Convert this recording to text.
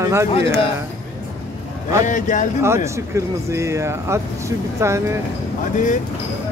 Hadi ya. Geldin mi? At şu kırmızıyı ya. At şu bir tane. Hadi.